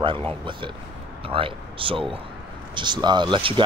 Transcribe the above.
Right along with it. All right, so just let you guys.